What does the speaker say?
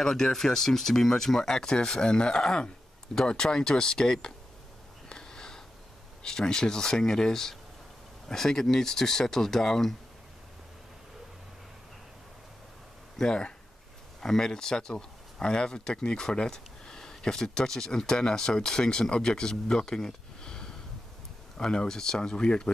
Anrodiaphia seems to be much more active and trying to escape. Strange little thing it is. I think it needs to settle down. There. I made it settle. I have a technique for that. You have to touch its antenna so it thinks an object is blocking it. I know it sounds weird, but